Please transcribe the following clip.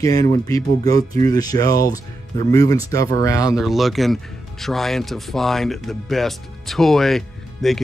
When people go through the shelves, they're moving stuff around, they're looking, trying to find the best toy they can.